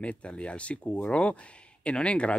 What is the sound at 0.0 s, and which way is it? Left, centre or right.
Speech, left.